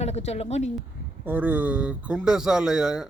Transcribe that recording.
சொல்லுங்க. நீங்க ஒரு குண்டசாலை.